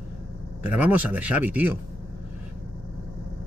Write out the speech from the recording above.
Pero vamos a ver, Xavi, tío.